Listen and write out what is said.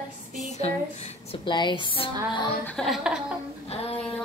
Speakers. Supplies.